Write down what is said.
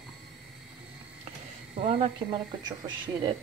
Voilà كيما راكم تشوفوا الشيرات.